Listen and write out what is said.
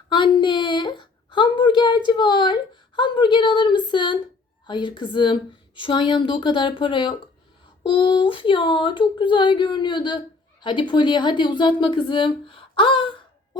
Anne, hamburgerci var. Hamburger alır mısın? Hayır kızım, şu an yanımda o kadar para yok. Of ya, çok güzel görünüyordu. Hadi Polly, hadi uzatma kızım. Aa,